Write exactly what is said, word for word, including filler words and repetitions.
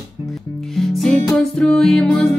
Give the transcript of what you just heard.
Si construimos